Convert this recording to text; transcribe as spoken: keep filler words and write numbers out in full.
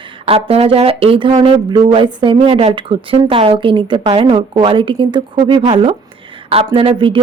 আপনারা যারা এই ধরনের blue আই সেমি অ্যাডাল্ট খুঁজছেন, তারা ওকে নিতে পারেন। ওর কোয়ালিটি কিন্তু খুবই ভালো। আপনারা ভিডিও।